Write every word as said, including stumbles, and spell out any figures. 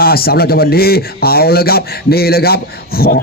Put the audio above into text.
สำหรับวันนี้เอาเลยครับนี่เลยครับ